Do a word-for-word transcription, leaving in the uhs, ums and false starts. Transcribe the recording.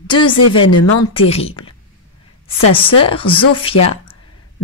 Deux événements terribles. Sa sœur, Zofia,